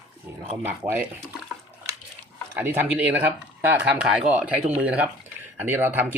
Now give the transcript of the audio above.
นี่เราก็หมักไว้ อันนี้ทำกินเองนะครับ ถ้าทำขายก็ใช้ถุงมือนะครับ อันนี้เราทำกิน